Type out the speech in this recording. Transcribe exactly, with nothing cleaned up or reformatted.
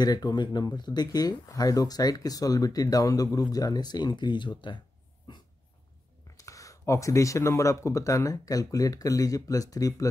Atomic number. तो देखिए hydroxide की solubility down the group जाने से इंक्रीज होता है। ऑक्सीडेशन नंबर आपको बताना है, कैलकुलेट कर लीजिए, plus three plus.